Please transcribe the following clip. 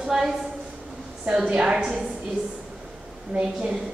So the artist is making.